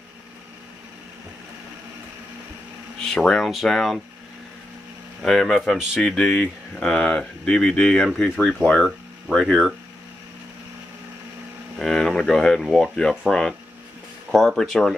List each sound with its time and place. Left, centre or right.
3.1 s speech: centre
5.2 s speech: centre
11.8 s speech: centre